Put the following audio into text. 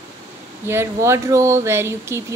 Here wardrobe where you keep